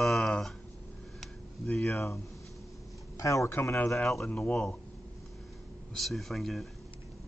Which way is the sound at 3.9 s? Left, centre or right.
Centre.